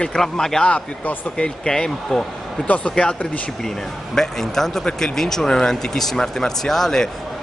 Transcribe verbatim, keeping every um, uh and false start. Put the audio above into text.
Il Krav Maga, piuttosto che il Kempo, piuttosto che altre discipline? Beh, intanto perché il Wing Chun è un'antichissima arte marziale.